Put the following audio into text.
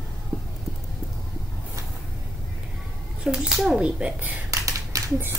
So I'm just gonna leave it.